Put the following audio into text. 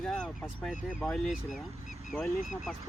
పసుపు అయితే బాయిల్ చేసి కదా, బాయిల్ చేసిన పసుపు.